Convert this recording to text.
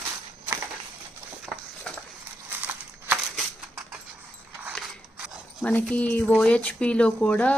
మనకి OHPలో కూడా.